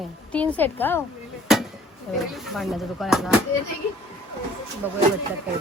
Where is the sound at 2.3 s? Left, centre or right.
Centre.